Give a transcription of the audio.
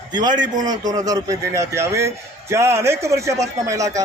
Diwali bonus 2000 रुपये देण्यात यावे. ज्या अनेक वर्षापासून महिला काम.